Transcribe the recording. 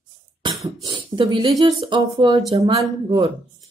The villagers of Jamal Gor.